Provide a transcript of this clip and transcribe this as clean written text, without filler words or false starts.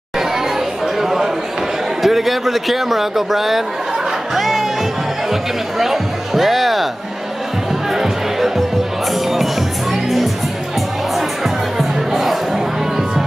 Do it again for the camera, Uncle Brian. Give him a throw? Yeah.